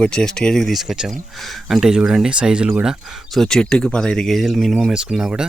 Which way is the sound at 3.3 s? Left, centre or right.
Centre.